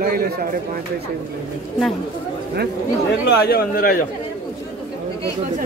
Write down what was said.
5.5 ऐसे। नहीं। देख लो, आ जाओ, अंदर आ जाओ।